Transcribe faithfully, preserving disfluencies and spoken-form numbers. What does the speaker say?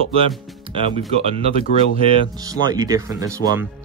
Up there, uh, we've got another grill here, slightly different this one.